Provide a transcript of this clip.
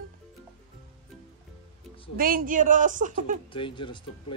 So Dangerous. Too dangerous to play.